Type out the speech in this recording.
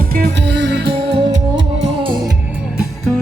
বলবো।